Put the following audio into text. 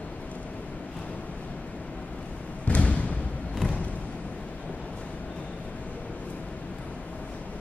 (no speech)